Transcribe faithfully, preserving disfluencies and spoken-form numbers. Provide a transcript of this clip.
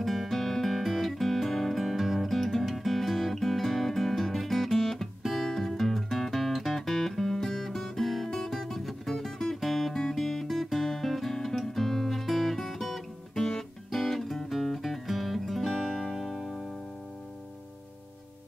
(no speech)